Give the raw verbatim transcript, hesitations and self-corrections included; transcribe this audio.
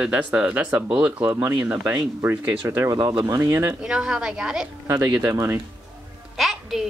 That's the that's the Bullet Club Money in the Bank briefcase right there with all the money in it. You know how they got it? How'd they get that money? That dude.